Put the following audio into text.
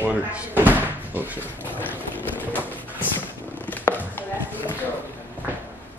Waters. Oh shit.